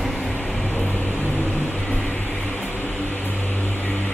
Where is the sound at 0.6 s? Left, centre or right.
Left.